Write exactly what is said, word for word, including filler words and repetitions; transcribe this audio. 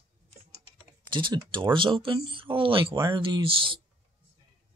Did the doors open at all? Like, why are these...